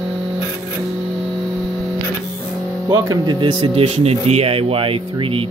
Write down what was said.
Welcome to this edition of DIY 3D